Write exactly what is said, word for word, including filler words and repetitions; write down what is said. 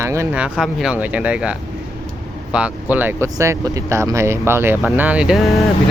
าเงินหาคำพี่น้องเอ้ยจังใดก็ ฝากกดไลค์กดแชร์กดติดตามให้บ่าวแหล่บ้านนาเลยเด้อพี่